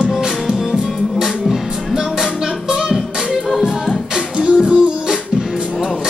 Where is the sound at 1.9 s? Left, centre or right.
Centre.